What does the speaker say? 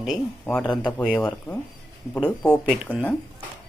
Water అంతా పోయే వరకు. ఇప్పుడు పోపు పెట్టుకుందాం.